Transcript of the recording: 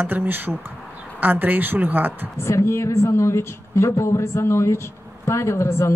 Мішук, Андрэй Шульгат, Сяргей Рызановіч, Любоў Рызановіч, Павел Рызановіч.